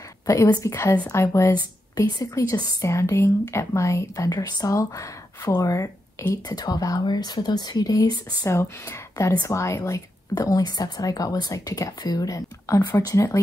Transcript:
But it was because I was basically just standing at my vendor stall for 8 to 12 hours for those few days. So that is why like the only steps that I got was like to get food. And unfortunately,